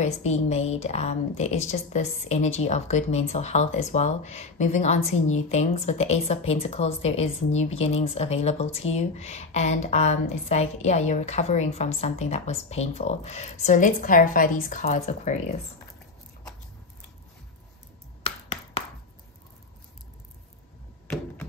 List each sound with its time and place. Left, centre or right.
0.0 s a woman's voice: left
18.2 s finger snapping: left